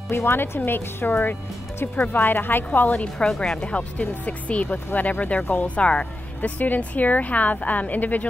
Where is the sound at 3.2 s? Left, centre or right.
Centre.